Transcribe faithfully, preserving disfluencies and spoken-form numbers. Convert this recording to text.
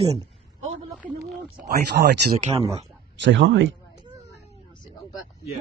Overlooking the water. Wave hi to the camera. Say hi.